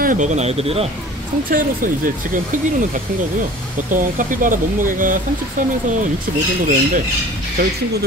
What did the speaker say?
먹은 아이들이라 성체로서 이제 지금 크기로는 다 큰 거고요. 보통 카피바라 몸무게가 33에서 65 정도 되는데 저희 친구들.